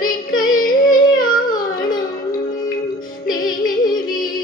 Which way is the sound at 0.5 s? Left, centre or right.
Left.